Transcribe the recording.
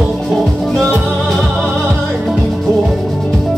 날 믿고.